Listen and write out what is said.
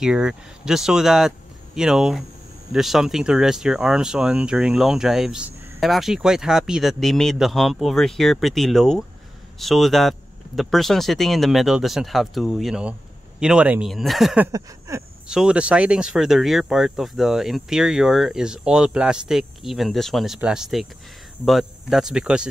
Here, just so that, you know, there's something to rest your arms on during long drives. I'm actually quite happy that they made the hump over here pretty low so that the person sitting in the middle doesn't have to, you know what I mean. So the sidings for the rear part of the interior is all plastic. Even this one is plastic, but that's because